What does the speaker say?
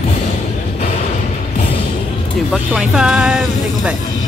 Do $1.25, nickel bet.